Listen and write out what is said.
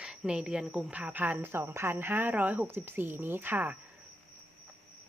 ในเดือนกุมภาพันธ์ 2564 นี้ค่ะ